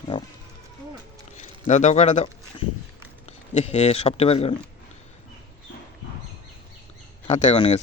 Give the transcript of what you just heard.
দাও দাও দাও, কয়টা দাও। এ হে, সবটি বের করো। হাতে এখন গেছে।